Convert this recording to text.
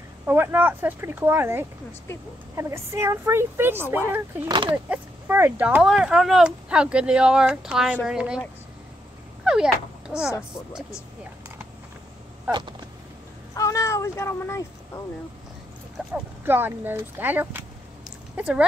Or whatnot, so that's pretty cool, I think. Skateboard. Having a sound-free fidget spinner, because usually it's for $1. I don't know how good they are, time or anything. Wax. Oh, yeah. Surfboard wax. Yeah. Oh. Oh no, he's got on my knife. Oh no. Oh, God knows, Daniel. It's a red.